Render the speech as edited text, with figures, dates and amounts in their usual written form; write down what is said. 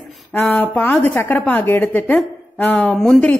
பாகு சக்கரை பாகு எடுத்துட்டு முந்திரி.